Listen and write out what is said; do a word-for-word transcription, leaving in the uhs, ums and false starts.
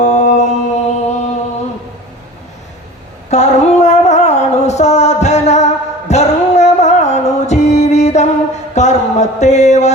കർമ്മമാണു സാധന, ധർമ്മമാണു ജീവിതം, കർമ്മത്തെ.